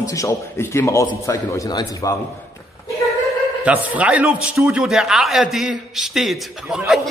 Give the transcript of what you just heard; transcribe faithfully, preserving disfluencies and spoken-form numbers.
Tisch auf. Ich gehe mal raus, ich zeige euch den einzig wahren. Das Freiluftstudio der A R D steht.